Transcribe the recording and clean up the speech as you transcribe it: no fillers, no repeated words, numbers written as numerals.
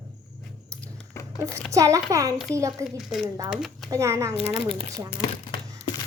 ചില ഫാൻസിയിലൊക്കെ കിട്ടുന്നുണ്ടാവും. അപ്പം ഞാൻ അങ്ങനെ മേടിച്ചാണ്.